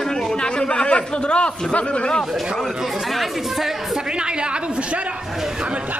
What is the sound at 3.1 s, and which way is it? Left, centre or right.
Speech, centre.